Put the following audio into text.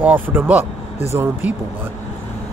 Offered him up, his own people, man.